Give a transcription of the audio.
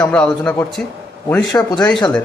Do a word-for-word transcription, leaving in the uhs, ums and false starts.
আমরা আলোচনা করছি উনিশশো পঁচাশি সালের।